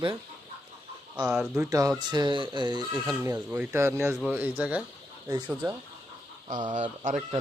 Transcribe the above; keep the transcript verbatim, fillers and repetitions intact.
আর দুইটা হচ্ছে এই এখানে নিয়ে আসবো, এটা নিয়ে আসবো এই জায়গায় এই সোজা, আর আরেকটা।